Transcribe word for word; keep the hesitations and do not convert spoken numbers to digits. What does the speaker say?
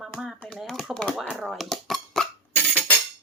มาม่าไปแล้วเขาบอกว่าอร่อย